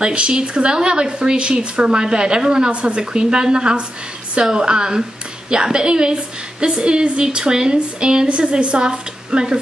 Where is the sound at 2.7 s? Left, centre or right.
Right.